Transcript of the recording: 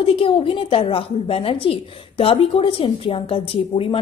অন্যদিকে অভিনেতা রাহুল ব্যানার্জি দাবি করেছেন, প্রিয়াঙ্কা যে পরিমাণ